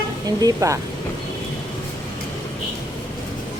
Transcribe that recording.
Hindi pa.